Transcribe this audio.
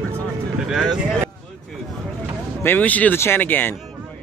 It does. Maybe we should do the chant again.